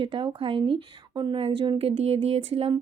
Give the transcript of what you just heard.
সেটাও খাইনি, অন্য একজনকে দিয়ে দিয়েছিলাম।